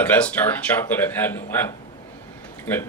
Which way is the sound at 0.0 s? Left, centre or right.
Centre.